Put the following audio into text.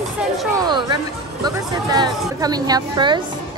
Central. Baba said that we're coming here first.